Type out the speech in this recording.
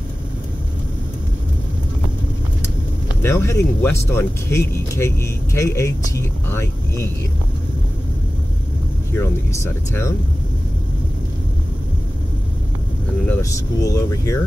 Now heading west on Katie, Katie, here on the east side of town. And another school over here.